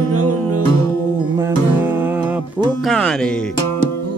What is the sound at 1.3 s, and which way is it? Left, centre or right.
Music, centre.